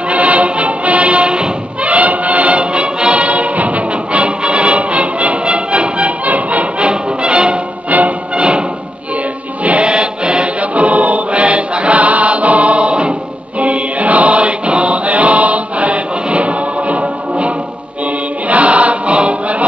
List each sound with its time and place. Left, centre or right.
0.1 s music: right
6.2 s music: right
6.9 s music: right
9.6 s choir: right
10.6 s choir: right
13.6 s music: right
18.0 s choir: right